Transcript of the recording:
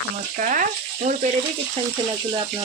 নমস্কাৰ, মোৰ পেৰেডি কিটচেন চেনেলটোলৈ আপোনালোক।